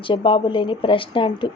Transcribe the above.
జవాబు లేని ప్రశ్న అంటూ.